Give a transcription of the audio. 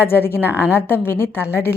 జరిగిన అనర్థం విని తల్లడి.